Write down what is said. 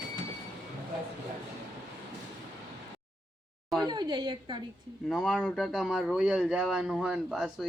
વયો જાય 1 તારીખથી. 99% મારે રોયલ જવાનું હોય ને પાછું.